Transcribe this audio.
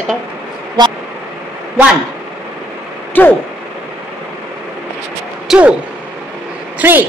1 2 2 3।